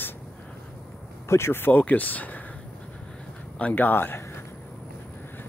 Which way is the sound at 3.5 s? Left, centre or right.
Left.